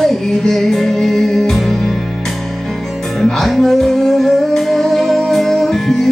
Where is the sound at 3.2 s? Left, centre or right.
Centre.